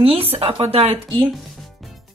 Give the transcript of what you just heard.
Вниз опадает и.